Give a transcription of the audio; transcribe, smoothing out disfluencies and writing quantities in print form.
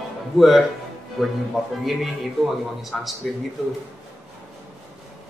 Gue nyium parfum ini, itu wangi-wangi sunscreen gitu.